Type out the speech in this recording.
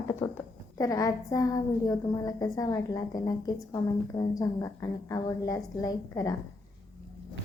वाटत होतं. तर आजचा हा व्हिडिओ तुम्हाला कसा वाटला ते नक्कीच कॉमेंट करून सांगा आणि आवडल्यास लाईक करा.